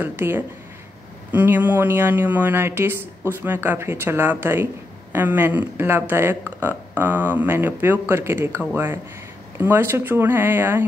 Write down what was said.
चलती है, pneumonia, pneumonitis, उसमें काफ़ी अच्छा लाभदायक मैंने उपयोग करके देखा हुआ है। हिंगवाष्टक चूर्ण है या।